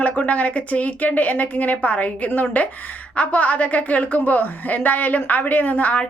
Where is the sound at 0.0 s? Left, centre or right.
Left.